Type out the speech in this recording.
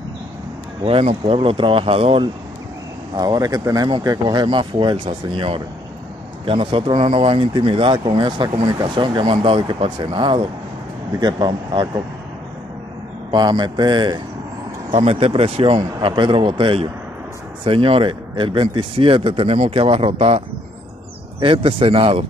Bueno, pueblo trabajador, ahora es que tenemos que coger más fuerza, señores. Que a nosotros no nos van a intimidar con esa comunicación que han mandado y que para el Senado, y que para meter presión a Pedro Botello. Señores, el 27 tenemos que abarrotar este Senado.